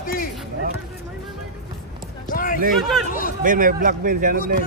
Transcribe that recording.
Blaine, Ben, may black Ben, si ano Blaine?